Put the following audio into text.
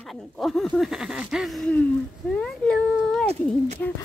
Ko. Hello,